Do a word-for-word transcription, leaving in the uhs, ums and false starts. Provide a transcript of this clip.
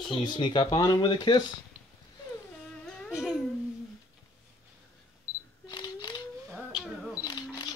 Can you sneak up on him with a kiss? Uh-oh.